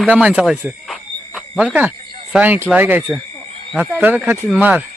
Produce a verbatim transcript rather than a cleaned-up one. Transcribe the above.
दमान चालायचं बरं का, सांगितलं ऐकायचं. तर खाची मार.